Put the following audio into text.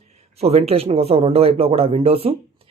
So ventilation కోసం రెండు వైపులా కూడా విండోస్.